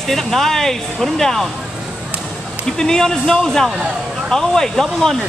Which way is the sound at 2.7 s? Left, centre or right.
Centre.